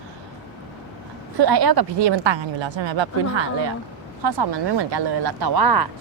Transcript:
คือ IELTS กับ PTE มันต่างกันอยู่แล้วใช่ไหมแบบพื้นฐานเลยอะข้อสอบมันไม่เหมือนกันเลยแล้วแต่ว่า